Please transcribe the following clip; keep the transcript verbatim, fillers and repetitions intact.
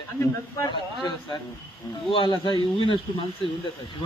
Sir, ಹೂವು ಅಲ್ಲ sir, ಈ ಹೂವಿನಷ್ಟು ಮನಸ್ಸು ಇವಂದೇ ಸರ್ ಶಿವ.